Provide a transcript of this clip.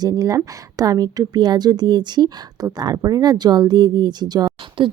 নিলাম। তো আমি একটু পেঁয়াজও দিয়েছি। তো তারপরে না জল দিয়ে দিয়েছি। তো।